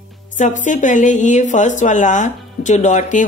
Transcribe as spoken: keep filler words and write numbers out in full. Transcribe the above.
सबसे पहले ये फर्स्ट वाला जो डॉट है।